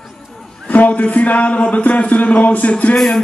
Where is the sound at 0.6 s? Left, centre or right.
Left.